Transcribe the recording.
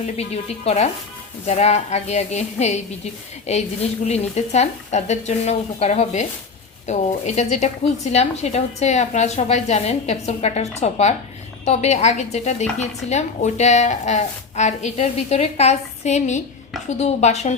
ভিডিওটি করা, যারা আগে আগে এই জিনিসগুলি নিতে চান তাদের জন্য উপকার হবে। তো এটা যেটা খুলছিলাম সেটা হচ্ছে আপনারা সবাই জানেন ক্যাপসুল কাটার চপার। তবে আগে যেটা দেখিয়েছিলাম ওইটা আর এটার ভিতরে কাজ সেমই, শুধু বাসন।